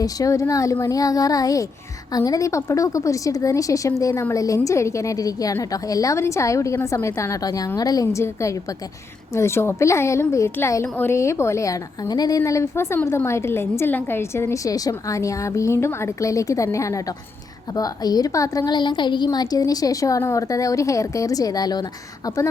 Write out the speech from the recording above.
ശേഷം ഒരു 4 മണിയാകാറായേ. അങ്ങനെ ദേ പപ്പടമൊക്കെ പൊരിച്ചെടുത്തതിന് ശേഷം ദേ നമ്മൾ ലഞ്ച് കഴിക്കാനായിട്ടിരിക്കുകയാണ് കേട്ടോ. എല്ലാവരും ചായ കുടിക്കുന്ന സമയത്താണ് കേട്ടോ ഞങ്ങളുടെ ലഞ്ച് കഴിപ്പൊക്കെ. അത് ഷോപ്പിലായാലും വീട്ടിലായാലും ഒരേപോലെയാണ്. അങ്ങനെ ദേ നല്ല വിഭവസമൃദ്ധമായിട്ട് ലഞ്ചെല്ലാം കഴിച്ചതിന് ശേഷം വീണ്ടും അടുക്കളയിലേക്ക് തന്നെയാണ് കേട്ടോ. അപ്പോൾ ഈ ഒരു പാത്രങ്ങളെല്ലാം കഴുകി മാറ്റിയതിന് ശേഷമാണ് ഓർത്തത് ഒരു ഹെയർ കെയർ ചെയ്താലോ എന്ന്. അപ്പോൾ.